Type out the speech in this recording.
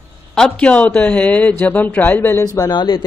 अब क्या होता है, जब हम ट्रायल बैलेंस बना लेते